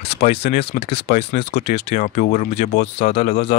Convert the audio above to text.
Spiciness मतलब कि spiciness को टेस्ट है यहाँ पे ओवरऑल मुझे बहुत ज़्यादा लगा।